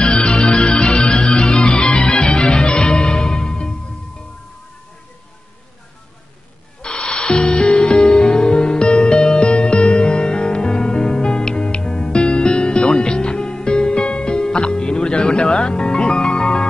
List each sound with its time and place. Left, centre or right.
0.0 s music: left
6.8 s music: left